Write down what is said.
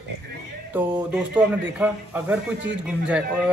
तो दोस्तों आपने देखा, अगर कोई चीज़ गुम जाए और।